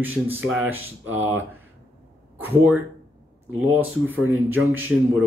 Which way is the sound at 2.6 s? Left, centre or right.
Centre.